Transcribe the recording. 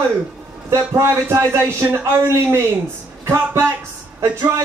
That privatisation only means cutbacks, a drive.